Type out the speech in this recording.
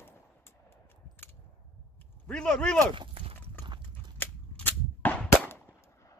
Reload, reload.